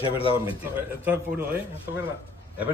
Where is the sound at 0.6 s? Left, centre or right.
Centre.